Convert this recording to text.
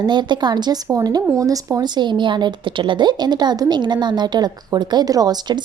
നേരത്തെ കാണിച്ച സ്പൂണിന് 3 സ്പൂൺ സേമിയാണ് എടുത്തിട്ടുള്ളത്. എന്നിട്ട് അതും ഇങ്ങനെ നന്നായിട്ട് ഇളക്കി കൊടുക്കുക. ഇത് റോസ്റ്റഡ്